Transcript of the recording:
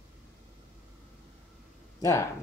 Yeah.